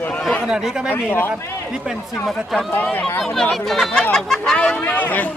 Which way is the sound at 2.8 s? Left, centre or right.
Left.